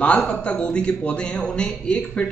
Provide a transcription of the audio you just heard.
लाल पत्ता गोभी के पौधे हैं उन्हें 1 फीट।